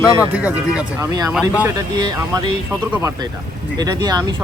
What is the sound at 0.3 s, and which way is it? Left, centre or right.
Speech, centre.